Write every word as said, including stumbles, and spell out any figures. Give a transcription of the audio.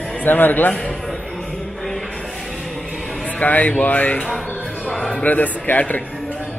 செம இருக்குல்ல? Sky boy brothers catering.